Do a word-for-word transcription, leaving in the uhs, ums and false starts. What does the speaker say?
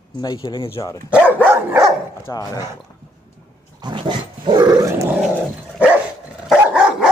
नहीं खेलेंगे, जा रहे। अच्छा आ रहे।